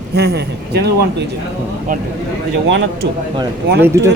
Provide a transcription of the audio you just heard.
হ্যাঁ, চ্যানেল 1 2, এই যে 1 2, এই যে 1 আর 2। 1 আর 2। এই দুটো।